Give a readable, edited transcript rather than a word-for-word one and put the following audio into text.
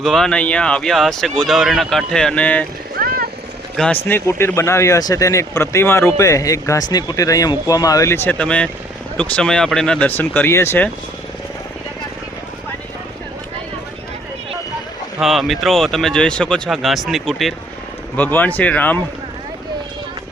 ભગવાન અહીંયા આવ્યા હશે ગોદાવરીના કાંઠે અને ઘાસની કુટીર બનાવી હશે, તેની એક પ્રતિમા રૂપે એક ઘાસની કુટીર અહીંયા મૂકવામાં આવેલી છે. તમે ટૂંક સમય આપણે એના દર્શન કરીએ છીએ. હા મિત્રો, તમે જોઈ શકો છો આ ઘાસની કુટીર ભગવાન શ્રી રામ.